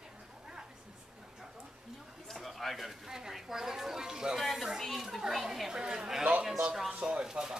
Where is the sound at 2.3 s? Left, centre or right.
Centre.